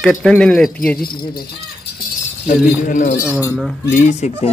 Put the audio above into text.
कितने दिन लेती है जी? ये देखें, अभी जो है ना 20 एक दिन।